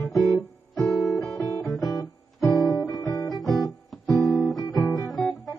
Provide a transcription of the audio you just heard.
(no speech)